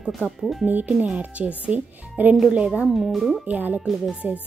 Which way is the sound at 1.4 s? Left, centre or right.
Right.